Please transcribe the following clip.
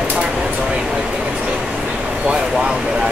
Right. I think it's been quite a while that I